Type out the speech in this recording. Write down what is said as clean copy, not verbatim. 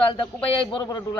কুবাই এই বড় বড় ডুলা।